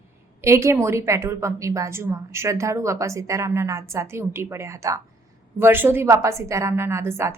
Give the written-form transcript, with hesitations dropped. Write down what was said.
એકે મોરી પેટ્રોલ પંપની બાજુમાં શ્રદ્ધાળુ બાપા સીતારામના નાદ સાથે ઉમટી પડ્યા હતા. વર્ષોથી બાપા સીતારામના નાદ સાથે.